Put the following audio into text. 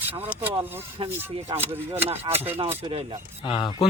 আমরা তো অল্প থেকে কাম করি না, আসে নামাজ পড়ে এলাম। কোন?